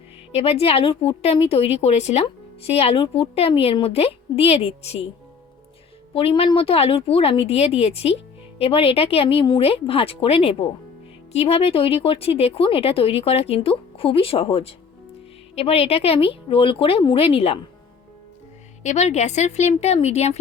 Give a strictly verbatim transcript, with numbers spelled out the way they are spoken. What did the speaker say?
এবার যে আলুর পুরটা আমি তৈরি করেছিলাম সেই আলুর পুরটা আমি এর মধ্যে দিয়ে দিচ্ছি। পরিমাণ মতো আলুর পুর আমি দিয়ে দিয়েছি। এবার এটাকে আমি মুড়ে ভাঁজ করে নেব। কিভাবে তৈরি করছি দেখুন, এটা তৈরি করা কিন্তু খুবই সহজ। এবার এটাকে আমি রোল করে মুড়ে নিলাম। এবার গ্যাসের ফ্লেমটা মিডিয়াম।